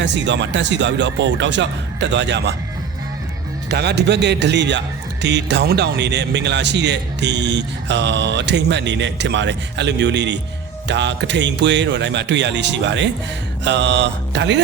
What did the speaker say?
န်းစီသွားမှာတန်းစီသွားပြီးတော့အပေါ်ကိုတောက်လျှောက်တက်သွားကြမှာ။ဒါကဒီဘက်ကဓလေ့ဗျ။ဒီဒေါင်းတောင်နေနဲ့မင်္ဂလာရှိတဲ့ဒီအထိတ်မှတ်အနေနဲ့ထင်ပါတယ်အဲ့လိုမျိုးလေးတွေဒါကထိန်ပွဲတော်တိုင်းမှာတွေ့ရလေးရှိပါတယ်အာဒါလေး။